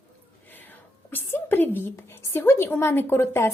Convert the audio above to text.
Усім привіт! Сьогодні у мене коротесеньке.